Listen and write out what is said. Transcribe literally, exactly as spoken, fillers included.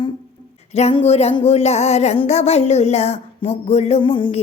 రంగు రంగుల రంగవల్లుల ముగ్గులు ముంగి.